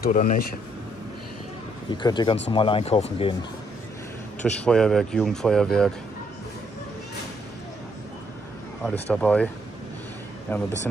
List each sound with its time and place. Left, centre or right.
0.0 s speech: left
1.9 s speech: centre
4.4 s speech: centre
8.8 s speech: centre
10.5 s speech: centre